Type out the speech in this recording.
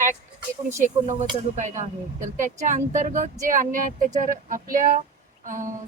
act 1989चा जो कायदा आहे, तर त्याच्या अंतर्गत जे अन्याय अत्याचार आपल्या